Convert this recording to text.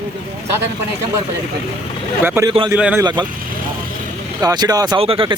साधारणपणे 100 रुपये डिफरन्स. व्यापारी कोणाला दिला, यांना दिला माल? शेटा साहू का?